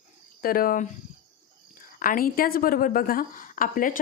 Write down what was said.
तर आणि त्याचबरोबर बघा, आपल्या.